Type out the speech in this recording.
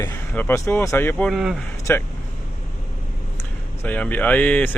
Lepas tu saya pun check. Saya ambil air, saya.